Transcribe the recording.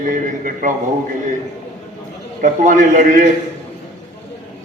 व्यंकटराव भाऊ गेले, तत्वाने लढले.